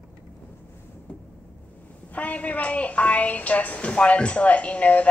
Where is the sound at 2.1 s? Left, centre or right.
Left.